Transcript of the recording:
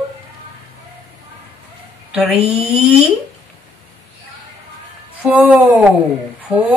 3, 4. 4.